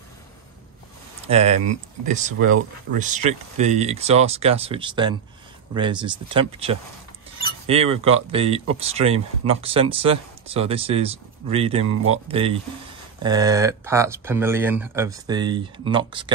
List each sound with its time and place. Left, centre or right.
1.2 s speech: centre